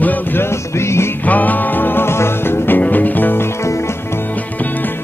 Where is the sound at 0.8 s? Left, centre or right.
Left.